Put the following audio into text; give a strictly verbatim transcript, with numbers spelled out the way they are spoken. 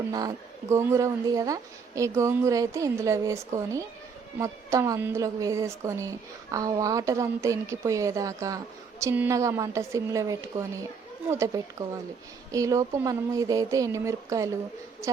గోంగూర ఉంది కదా, ఈ గోంగూర అయితే ఇందులో వేసుకొని మొత్తం అందులోకి వేసేసుకొని ఆ వాటర్ అంతా ఇనికిపోయేదాకా చిన్నగా మంట సిమ్లో పెట్టుకొని మూత పెట్టుకోవాలి. ఈలోపు మనము ఇదైతే ఎండుమిరపకాయలు.